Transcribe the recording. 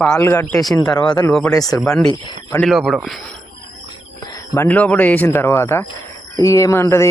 పాలు కట్టేసిన తర్వాత లోపల వేస్తారు బండి లోపల వేసిన తర్వాత ఏమంటుంది.